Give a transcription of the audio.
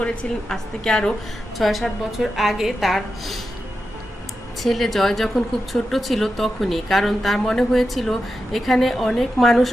করেছিলেন আজ থেকে আরও 6-7 বছর আগে, তার ছেলে জয় যখন খুব ছোট্ট ছিল তখনই। কারণ তার মনে হয়েছিল এখানে অনেক মানুষ।